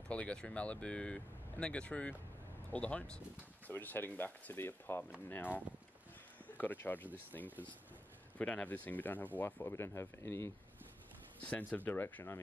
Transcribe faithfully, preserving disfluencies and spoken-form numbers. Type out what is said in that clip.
Probably go through Malibu and then go through all the homes. So we're just heading back to the apartment now. Got to charge this thing because if we don't have this thing, we don't have Wi-Fi, we don't have any sense of direction. I mean,